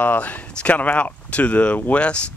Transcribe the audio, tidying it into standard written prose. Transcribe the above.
It's kind of out to the west.